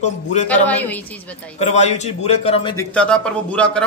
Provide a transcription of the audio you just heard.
को बुरे कर्म करवाई हुई चीज बताई, करवाई हुई चीज बुरे कर्म में दिखता था, पर वो बुरा कर्म।